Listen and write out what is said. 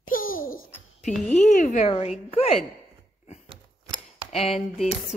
P. P, very good. And this